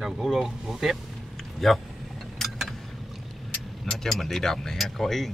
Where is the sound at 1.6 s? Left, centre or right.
Centre.